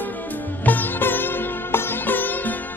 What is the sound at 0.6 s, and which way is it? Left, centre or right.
Music, left.